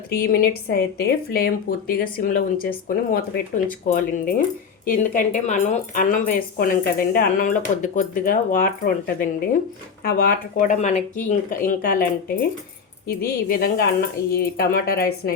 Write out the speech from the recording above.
3 minutes అయితే flame పూర్తిగా సిమ్లో ఉంచేసుకొని మూత పెట్టి ఉంచుకోవాలండి. ఎందుకంటే మనం అన్నం వేసుకున్నాం కదండి, అన్నంలో కొద్ది కొద్దిగా వాటర్ ఉంటుందండి. ఆ వాటర్ కూడా మనకి ఇంకాలంటే ఇది ఈ విధంగా అన్నం ఈ టమాటా రైస్ని.